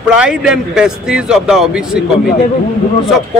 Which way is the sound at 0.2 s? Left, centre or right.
Centre.